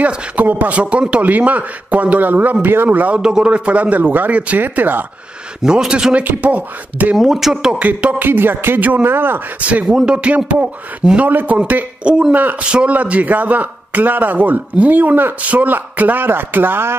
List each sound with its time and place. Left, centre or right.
0.0 s a man's voice: right
3.2 s a man's voice: centre
4.6 s a man's voice: right
5.6 s a man's voice: centre
6.1 s a man's voice: right
7.2 s speech: centre
7.8 s a man's voice: right
8.2 s music: right
9.0 s music: right
9.6 s a man's voice: right
12.4 s a man's voice: right
12.6 s a man's voice: right
12.9 s a man's voice: right